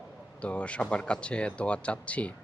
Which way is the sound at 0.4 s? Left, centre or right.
Centre.